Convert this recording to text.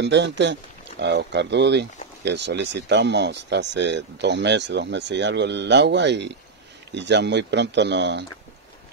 Intendente, a Oscar Dudi, que solicitamos hace 2 meses, 2 meses y algo el agua y ya muy pronto nos